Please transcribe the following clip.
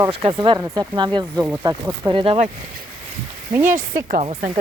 Бабушка звернеться, як на вес золота, от передавати. Мені ж цікаво, Санька.